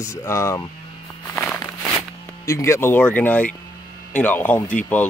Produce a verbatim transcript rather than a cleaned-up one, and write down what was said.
Um, you can get Milorganite, you know, Home Depot,